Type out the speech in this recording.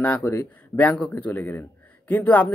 না করে ব্যাংককে চলে গেলেন। কিন্তু আপনি